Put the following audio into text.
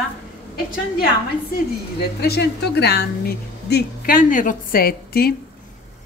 E ci andiamo a inserire 300 grammi di cannerozzetti.